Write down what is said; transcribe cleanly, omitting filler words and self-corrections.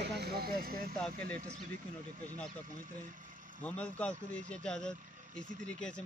ज़रूर प्रेस करें ताकि लेटेस्ट वीडियो की नोटिफिकेशन आप तक पहुँचते रहें। मोहम्मद वकास को दीजिए इजाज़त। इसी तरीके से।